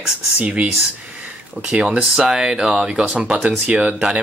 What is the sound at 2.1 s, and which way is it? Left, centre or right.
Speech, centre.